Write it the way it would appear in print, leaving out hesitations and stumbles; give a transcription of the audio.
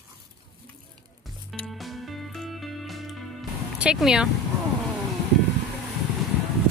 Çekmiyor.